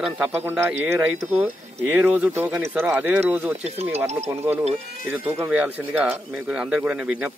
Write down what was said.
తప్పకుండా ఏ రైతుకు ఏ రోజు టోకెన్ ఇస్తారో అదే రోజు వచ్చేసి మీ వడ్లు కొనుగోలు ఇది తూకం వేయాల్సిందిగా మీకు అందరు కూడా నేను విజ్ఞప్తి.